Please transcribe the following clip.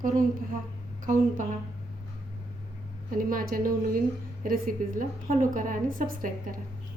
करून पहा, खाऊन पहा आणि माझ्या नवनवीन रेसिपीजला फॉलो करा आणि सबस्क्राईब करा.